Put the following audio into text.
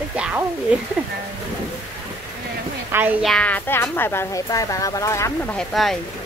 Tới chảo gì. Ây da, tới ấm rồi bà Hiệp ơi, bà lôi ấm rồi bà Hiệp ơi.